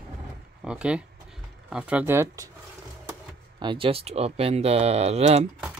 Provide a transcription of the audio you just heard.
Okay, after that I just open the RAM.